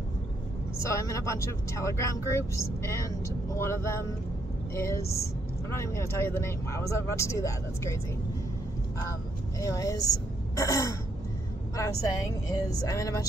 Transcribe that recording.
So I'm in a bunch of Telegram groups, and one of them is, I'm not even going to tell you the name. Why was I about to do that? That's crazy. Anyways, what I was saying is I'm in a bunch